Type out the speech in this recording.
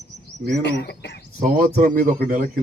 నేను సంవత్సరం మీద ఒక నెల కింద.